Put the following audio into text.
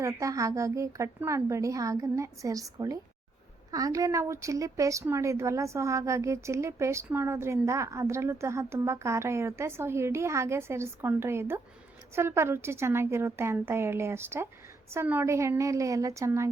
ಇರುತ್ತೆ, ಹಾಗಾಗಿ ಕಟ್ ಮಾಡಬೇಡಿ, ಹಾಗನ್ನೇ ಸೇರಿಸ್ಕೊಳ್ಳಿ. ಆಗಲೇ ನಾವು ಚಿಲ್ಲಿ ಪೇಸ್ಟ್ ಮಾಡಿದ್ವಲ್ಲ, ಸೊ ಹಾಗಾಗಿ ಚಿಲ್ಲಿ ಪೇಸ್ಟ್ ಮಾಡೋದ್ರಿಂದ ಅದರಲ್ಲೂ ಸಹ ತುಂಬ ಖಾರ ಇರುತ್ತೆ. ಸೊ ಇಡೀ ಹಾಗೆ ಸೇರಿಸ್ಕೊಂಡ್ರೆ ಇದು ಸ್ವಲ್ಪ ರುಚಿ ಚೆನ್ನಾಗಿರುತ್ತೆ ಅಂತ ಹೇಳಿ ಅಷ್ಟೇ. ಸೊ ನೋಡಿ, ಎಣ್ಣೆಯಲ್ಲಿ ಎಲ್ಲ ಚೆನ್ನಾಗಿ.